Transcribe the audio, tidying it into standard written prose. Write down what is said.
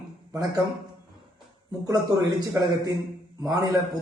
வணக்கம். முக்குலத்தோர் எழுச்சி கழகத்தின் மாநில